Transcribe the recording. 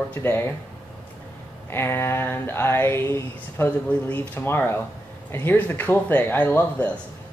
Today, and I supposedly leave tomorrow. And here's the cool thing. I love this.